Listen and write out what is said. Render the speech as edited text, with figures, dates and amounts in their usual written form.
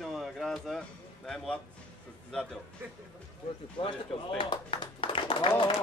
Награда за най-млад състезател. Успех!